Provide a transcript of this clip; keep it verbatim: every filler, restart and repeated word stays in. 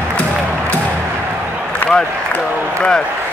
Батька, best.